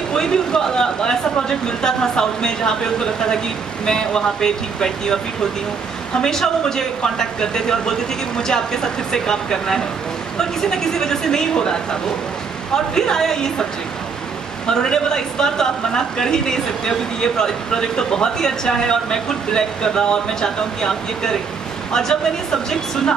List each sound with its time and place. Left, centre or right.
0.1 s speech: left
6.2 s a woman's voice: centre
14.7 s speech: left